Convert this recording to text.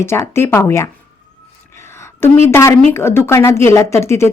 ते पाहूया. तुम्ही धार्मिक दुकानात गेलात तर तिथे